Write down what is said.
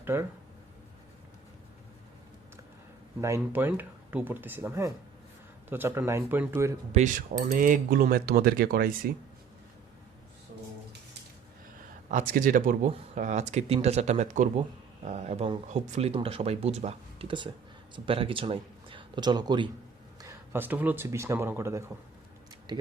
Chapter 9.2 পড়তেছিলাম। হ্যাঁ, তো chapter 9.2 এর বেশ অনেকগুলো ম্যাথ তোমাদেরকে করাইছি। আজকে যেটা পড়বো, আজকে তিনটা চারটা ম্যাথ করব এবং হোপফুলি তোমরা সবাই বুঝবা, ঠিক আছে? সো প্যারা কিছু নাই। তো চলো করি। First of all হচ্ছে 20 নম্বর অঙ্কটা দেখো, ঠিক।